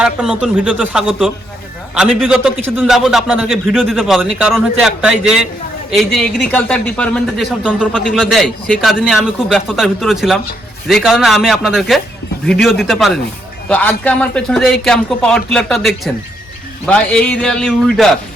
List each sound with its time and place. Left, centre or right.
0.0 s speech: centre